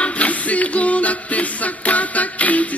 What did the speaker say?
Na segunda, terça, quarta, quinta.